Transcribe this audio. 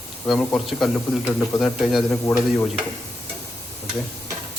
അപ്പോൾ നമ്മൾ കുറച്ച് കല്ലുപ്പ് ഇട്ടിട്ടുണ്ട്. ഇപ്പോൾ ഇട്ട് കഴിഞ്ഞാൽ അതിന് കൂടെ ഇത് യോജിക്കും. ഓക്കെ.